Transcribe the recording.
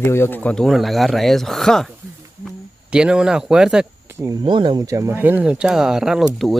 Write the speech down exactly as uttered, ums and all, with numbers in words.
Digo yo que cuando uno le agarra eso, ¡ja! Tiene una fuerza que mona, mucha. Imagínense, mucha, agarrarlo duro.